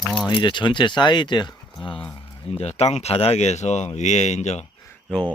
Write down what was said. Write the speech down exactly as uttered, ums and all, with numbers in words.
어, 이제 전체 사이즈, 아, 이제 땅 바닥에서 위에 이제 요.